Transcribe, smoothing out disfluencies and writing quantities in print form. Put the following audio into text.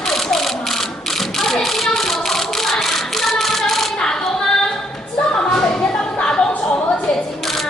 太重了吗？而且金要怎么跑出来啊？知道妈妈在外面打工吗？知道妈妈每天帮你打工筹和姐金吗？